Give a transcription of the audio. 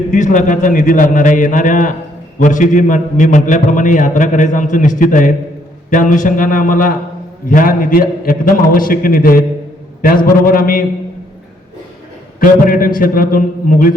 30 लाखाचा निधी लागणार आहे. येणाऱ्या वर्षी जी मी म्हटल्याप्रमाणे यात्रा करायचं आमचं निश्चित आहे, त्या अनुषंगानं आम्हाला ह्या निधी एकदम आवश्यक निधी आहेत. त्याचबरोबर आम्ही पर्यटन क्षेत्रातून मुगळी.